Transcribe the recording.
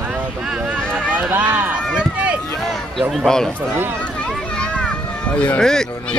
Hola. Ei!